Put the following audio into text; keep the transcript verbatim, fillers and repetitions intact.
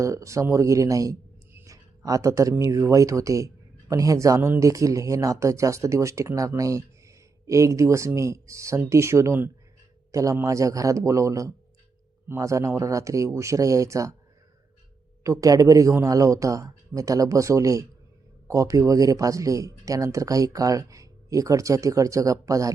समोर गेली नाही. आता तर मी विवाहित होते, पण हे जाणून देखील हे नातं जास्त दिवस टिकणार नाही. एक दिवस मी संधी शोधून त्याला माझ्या घरात बोलावलं. माझा नवरा रात्री उशिरा यायचा. तो कॅडबरी घेऊन आला होता. मी त्याला बसवले, कॉफी वगैरे पाजले. त्यानंतर काही काळ इकडच्या तिकडच्या गप्पा झाल्या.